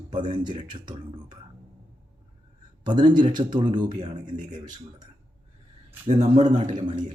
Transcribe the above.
15 ലക്ഷത്തോളം രൂപ. 15 ലക്ഷത്തോളം രൂപയാണ് എന്റെ കൈവശമുള്ളത്. ഇത് നമ്മുടെ നാട്ടിലെ മണിയല്ല.